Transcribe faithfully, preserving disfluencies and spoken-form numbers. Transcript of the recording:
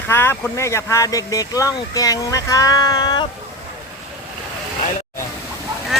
ครับ คุณแม่จะพาเด็กๆล่องแก่งนะครับ ไปเลย